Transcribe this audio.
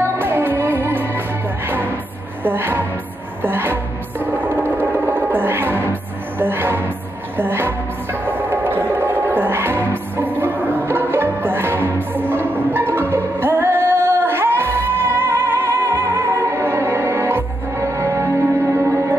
Me. The hats, the hats, the hats, the hats, the hats, the hats, the hats, the hats.